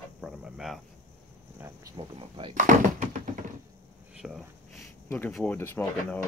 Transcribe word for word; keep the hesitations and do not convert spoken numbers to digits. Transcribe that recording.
In front of my mouth. I'm not smoking my pipe. So, looking forward to smoking those.